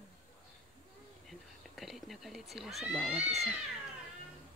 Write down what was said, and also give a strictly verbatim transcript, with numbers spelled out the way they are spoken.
Galit na galit sila sa bawat isa.